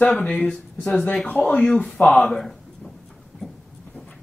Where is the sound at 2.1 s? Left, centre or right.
Centre.